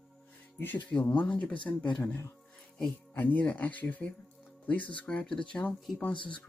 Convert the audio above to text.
You should feel 100% better now. Hey, I need to ask you a favor. Please subscribe to the channel. Keep on subscribing.